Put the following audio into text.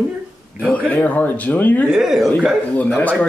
Dale Earnhardt Jr.? Yeah, okay. You got a little NASCAR.